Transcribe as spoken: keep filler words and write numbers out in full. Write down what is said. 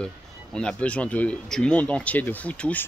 On a besoin de, du monde entier, de vous tous.